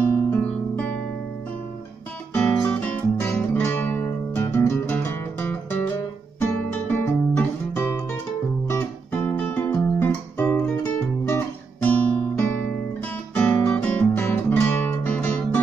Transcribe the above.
(no speech)